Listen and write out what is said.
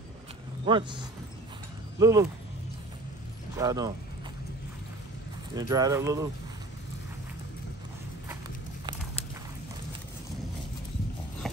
Runts, Lulu, what y'all doing? You gonna dry it up, Lulu?